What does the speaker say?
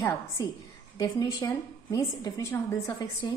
Have, see, definition means definition of bills of exchange.